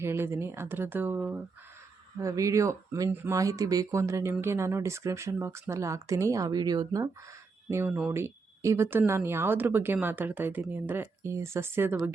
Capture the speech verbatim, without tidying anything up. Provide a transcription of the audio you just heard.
ಹೇಳಿದ್ದೀನಿ. ಅದರದ್ದು ವಿಡಿಯೋ ಮಾಹಿತಿ ಬೇಕು ಅಂದರೆ ನಿಮಗೆ ನಾನು ಡಿಸ್ಕ್ರಿಪ್ಷನ್ ಬಾಕ್ಸ್ನಲ್ಲಿ ಹಾಕ್ತೀನಿ, ಆ ವಿಡಿಯೋದನ್ನ ನೀವು ನೋಡಿ. ಇವತ್ತು ನಾನು ಯಾವುದ್ರ ಬಗ್ಗೆ ಮಾತಾಡ್ತಾ ಇದ್ದೀನಿ ಅಂದರೆ ಈ ಸಸ್ಯದ ಬಗ್ಗೆ.